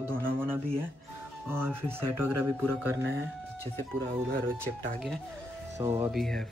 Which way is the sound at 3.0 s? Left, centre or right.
Right.